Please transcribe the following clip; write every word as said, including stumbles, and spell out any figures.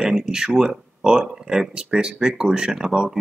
Any issue or have specific question about.